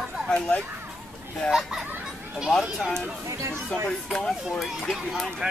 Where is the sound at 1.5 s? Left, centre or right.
Centre.